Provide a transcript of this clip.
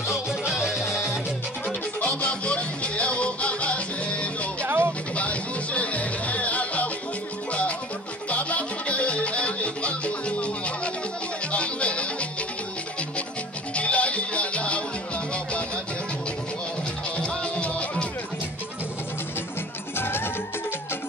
Lọ́wọ́ bẹ́ẹ̀ ọba foríjì ẹ o bàbá ṣe lọ bàtúnṣe ẹ aláwùrà Babátúndé ẹnì kan ló mọ̀ àmbẹ̀ o. Ìláyé aláwùrà ọba má jẹ́ kó wọ́.